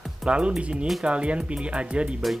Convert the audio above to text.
Lalu di sini kalian pilih aja di bagian